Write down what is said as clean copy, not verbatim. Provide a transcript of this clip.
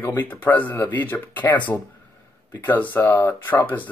Go meet the president of Egypt canceled because Trump has